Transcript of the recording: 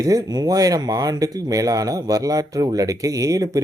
இது 3000 ஆண்டுக்கு மேலான வரலாற்று உள்ளடக்கிய 7